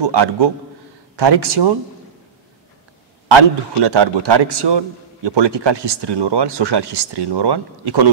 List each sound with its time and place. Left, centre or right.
0.0 s a man's voice: right
3.3 s a man's voice: right